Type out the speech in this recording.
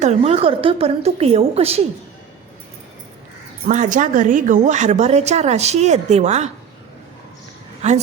तळमळ करतोय, परंतु येऊ कशी? माझ्या घरी गहू हरभऱ्याच्या राशी आहेत देवा. आणि.